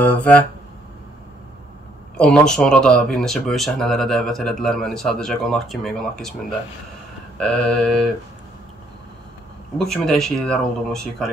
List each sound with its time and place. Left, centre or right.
0.0 s speech: centre
2.1 s speech: centre
7.3 s speech: centre
9.8 s speech: centre